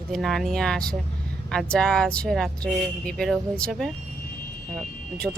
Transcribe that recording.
যদি না নিয়ে আসে, আর যা আছে রাত্রে বিবেরও হয়ে যাবে।